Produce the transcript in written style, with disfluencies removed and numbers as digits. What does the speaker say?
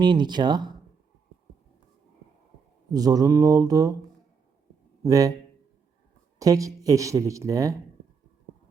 Nikah zorunlu oldu ve tek eşlilikle.